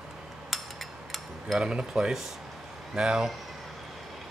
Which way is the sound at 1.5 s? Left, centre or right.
Centre.